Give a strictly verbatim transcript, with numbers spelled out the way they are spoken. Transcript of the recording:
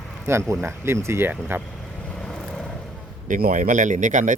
เงื่อนพุ่นนะริมสี่แยกพุ่นครับ เด็กหน่อยมาแลนเล่นด้วยกันได้